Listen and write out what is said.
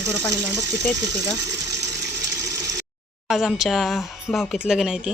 गुरु पाणी लावून बघते, पेते ते का. आज आमच्या भावकीत लग्न आहे ती.